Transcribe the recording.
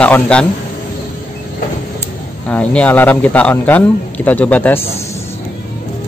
On kan. Nah, ini alarm kita on kan, kita coba tes.